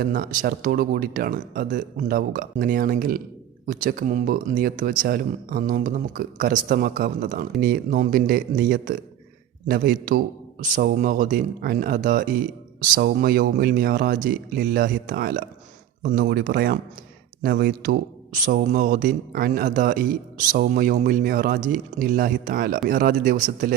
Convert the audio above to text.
എന്ന ഷർത്തോടു കൂടിയിട്ടാണ് അത് ഉണ്ടാവുക. അങ്ങനെയാണെങ്കിൽ ഉച്ചയ്ക്ക് മുമ്പ് നിയ്യത്ത് വെച്ചാലും ആ നോമ്പ് നമുക്ക് കരസ്ഥമാക്കാവുന്നതാണ്. ഇനി നോമ്പിന്റെ നിയ്യത്ത്: നവൈത്തു സൗമ ഗദിൻ അൻ അദാഇ സൗമ യൗമിൽ മിഅറാജി ലില്ലാഹി തആല. ഒന്നുകൂടി പറയാം, നവൈത്തു സൗമ ഗദിൻ അൻ അദാഇ സൗമ യൗമിൽ മിഅറാജി ലില്ലാഹി തആല. മിഅറാജ് ദിവസത്തിലെ